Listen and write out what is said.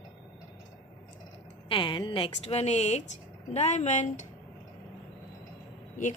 And next one is diamond. ये।